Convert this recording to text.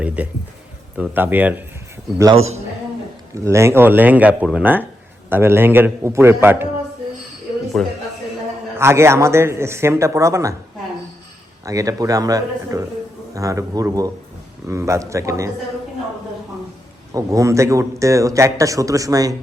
ঈদে তো তাবিয়ার ব্লাউজ ও লেহেঙ্গা পরবে না? তাবিয়ার লেহেঙ্গার উপরের পার্ট উপরে। আগে আমাদের সেমটা পরাবে না? আগে এটা পরে আমরা একটু, হ্যাঁ, একটু ঘুরবো বাচ্চাকে নিয়ে। ও ঘুম থেকে উঠতে ও 4:17 সময়।